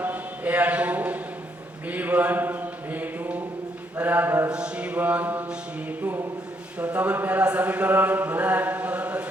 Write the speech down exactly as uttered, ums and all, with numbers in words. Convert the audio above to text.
A two B one B two બરાબર C one C two. તો તમે પહેલા સમીકરણ મને તરત જ.